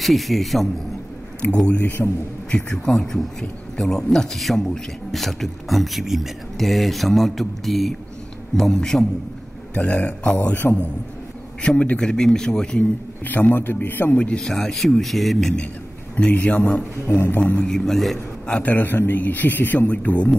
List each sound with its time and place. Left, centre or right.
0.0 s a man's voice: centre
1.4 s a man's voice: left
1.8 s a man's voice: left
2.7 s a man's voice: centre
9.8 s a man's voice: left
10.3 s a man's voice: left
11.6 s a man's voice: left
13.2 s a man's voice: left
14.1 s a man's voice: left
14.4 s a man's voice: centre
16.2 s a man's voice: left
17.6 s a man's voice: centre
18.5 s a man's voice: left